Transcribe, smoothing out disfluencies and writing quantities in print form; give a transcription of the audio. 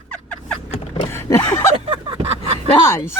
야, 이씨.